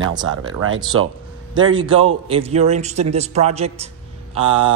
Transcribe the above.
Else out of it, right? So there you go. If you're interested in this project,